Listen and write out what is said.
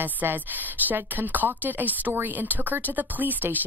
Says Shedd concocted a story and took her to the police station.